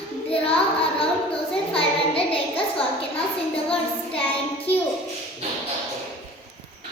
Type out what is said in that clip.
There are around 1,500 acres volcanoes in the world. Thank you.